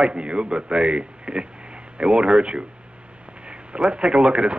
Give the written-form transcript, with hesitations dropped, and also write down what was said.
Frighten you, but they won't hurt you. But let's take a look at a